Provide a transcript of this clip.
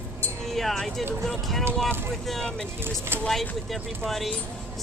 I did a little kennel walk with him, and he was polite with everybody.